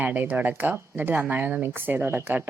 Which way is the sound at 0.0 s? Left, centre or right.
Right.